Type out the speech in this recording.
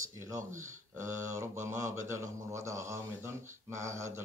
أسئلة، ربما بدا لهم الوضع غامضا مع هذا.